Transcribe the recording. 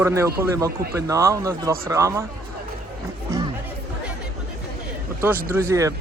Неопалима Купина, у нас два храма. Отож, друзі,